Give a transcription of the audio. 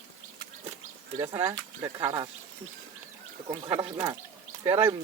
ঠিক আছে না, এটা খাটাস, কম খাটাস না, তেরাই।